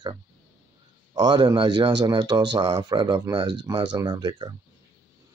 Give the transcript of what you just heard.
Kanu. All the Nigerian senators are afraid of Mazi Nnamdi Kanu.